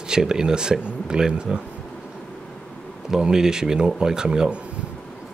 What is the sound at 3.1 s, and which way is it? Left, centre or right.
Speech, centre.